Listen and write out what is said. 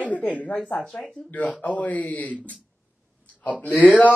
Em phải kể cho anh xả stress chứ. Được, ôi. Hợp lý đó.